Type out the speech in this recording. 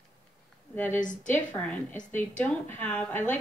that is different is they don't have, I like